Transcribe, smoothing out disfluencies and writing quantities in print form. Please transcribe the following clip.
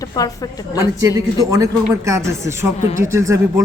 Perfect. মানে চেনে কিন্তু অনেক রকমের কাজ আছে, সব তো ডিটেলস আমি।